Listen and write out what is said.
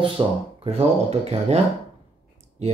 없어. 그래서 어떻게 하냐?